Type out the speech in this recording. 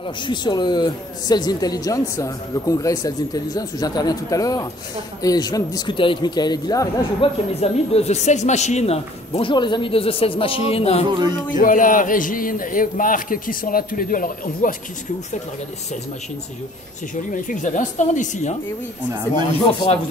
Alors, je suis sur le Sales Intelligence, le congrès Sales Intelligence où j'interviens tout à l'heure, et je viens de discuter avec Michael Aguilar, et là je vois qu'il y a mes amis de The Sales Machine. Bonjour les amis de The Sales Machine. Bonjour Loïc. Voilà Régine et Marc qui sont là tous les deux. Alors on voit ce que vous faites, là, regardez Sales Machine, c'est joli, magnifique. Vous avez un stand ici, hein. Et oui, On a un un jour, il faudra vous